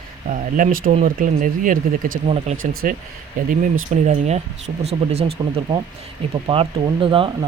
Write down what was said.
எல்லாமே ஸ்டோன் ஒர்க்கில் நிறைய இருக்குது, எக்கச்சக்கமான கலெக்ஷன்ஸு. எதையுமே மிஸ் பண்ணிடாதீங்க. Super super designs கொண்டு வந்திருக்கோம். இப்போ பார்ட் 1 தான்.